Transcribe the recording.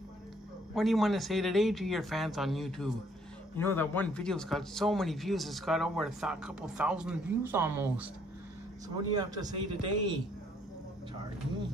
What do you want to say today to your fans on YouTube? You know that one video's got so many views, it's got over a couple thousand views almost. So what do you have to say today, Charlie?